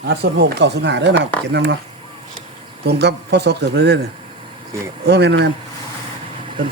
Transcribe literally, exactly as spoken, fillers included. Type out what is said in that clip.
อาส่วนหกเก้าศูนย์ห้าเด้อนะครับเขียนนำเนาะ ตรงกับพ่อสอเกิดไปเรื่อยเนี่ย เออแม่นแม่น